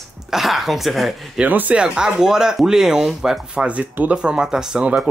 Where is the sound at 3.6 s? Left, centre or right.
Right.